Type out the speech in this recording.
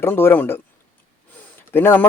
ദൂരമുണ്ട്. പിന്നെ നമ്മൾ.